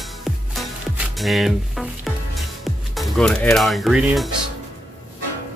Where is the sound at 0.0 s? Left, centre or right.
Centre.